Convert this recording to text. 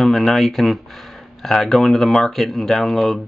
And now you can go into the market and download